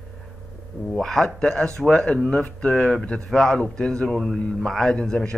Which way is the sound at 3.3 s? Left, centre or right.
Centre.